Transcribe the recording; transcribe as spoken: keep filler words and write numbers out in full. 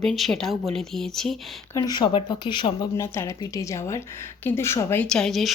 সেটাও বলে দিয়েছি, কারণ সবার পক্ষে সম্ভব না তারাপীঠে যাওয়ার, কিন্তু সবাই চায় যে।